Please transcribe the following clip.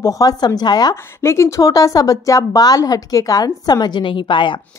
बहुत समझाया, लेकिन छोटा सा बच्चा बाल हठ के कारण समझ नहीं पाया।